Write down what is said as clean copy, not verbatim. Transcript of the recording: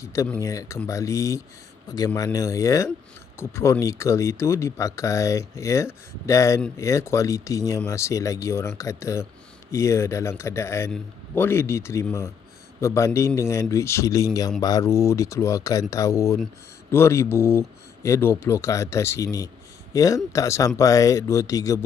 Kita mengingat kembali bagaimana ya cupronickel itu dipakai ya, dan ya kualitinya masih lagi orang kata ya dalam keadaan boleh diterima berbanding dengan duit shilling yang baru dikeluarkan tahun 2000 ya 20 ke atas ini ya, tak sampai 2-3